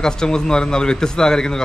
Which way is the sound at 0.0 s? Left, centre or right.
Centre.